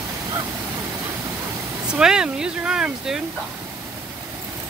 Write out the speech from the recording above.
Swim! Use your arms, dude.